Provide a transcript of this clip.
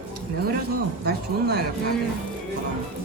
근데 흐려서 날씨 좋은 날 가야 돼.